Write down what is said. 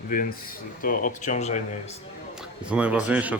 Więc to odciążenie jest. I co najważniejsze,